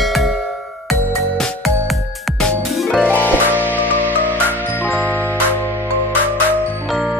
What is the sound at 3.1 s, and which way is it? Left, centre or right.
Music, left.